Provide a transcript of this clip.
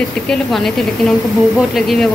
टिक्के लगवाने थे, लेकिन उनको भूख बहुत लगी हुई है।